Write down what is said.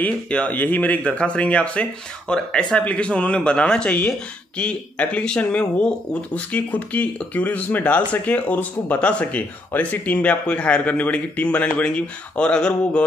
यही मेरी एक दरखास्त रहेंगे आपसे। और ऐसा एप्लीकेशन उन्होंने बनाना चाहिए कि एप्लीकेशन में वो उसकी खुद की क्यूरीज उसमें डाल सके और उसको बता सके। और ऐसी टीम भी आपको एक हायर करनी पड़ेगी, टीम बनानी पड़ेगी। और अगर वो